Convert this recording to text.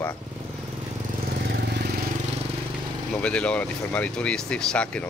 Qua. Non vede l'ora di fermare i turisti, sa che non